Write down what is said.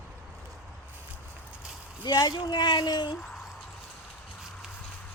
เหลืออยู่ง่าหนึ่ง